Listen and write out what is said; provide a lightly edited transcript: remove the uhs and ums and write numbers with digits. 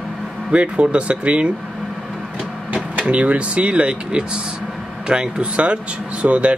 Wait for the screen and you will see like it's trying to search. So that.